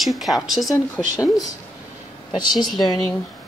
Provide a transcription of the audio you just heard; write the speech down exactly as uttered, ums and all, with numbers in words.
Two couches and cushions, but she's learning.